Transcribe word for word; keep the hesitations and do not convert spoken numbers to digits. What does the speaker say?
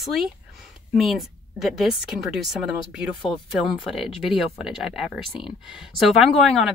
Means that this can produce some of the most beautiful film footage, video footage I've ever seen. So if I'm going on a